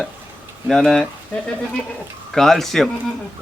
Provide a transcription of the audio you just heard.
ഞാൻ കാൽസ്യം.